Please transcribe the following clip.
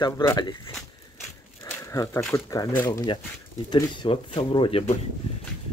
Собрались. Вот так вот камера у меня не трясется вроде бы.